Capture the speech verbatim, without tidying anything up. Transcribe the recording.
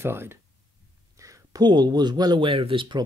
Paul was well aware of this problem.